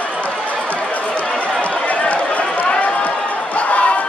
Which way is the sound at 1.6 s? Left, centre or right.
Left.